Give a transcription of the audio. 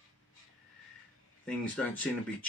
Things don't seem to be